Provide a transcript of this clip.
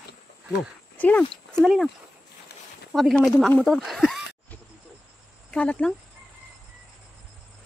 Go. Sige lang, sandali lang. Baka biglang may dumaang motor. Kalat lang.